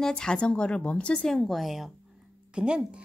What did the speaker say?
자전거를 멈춰 세운 거예요. 그는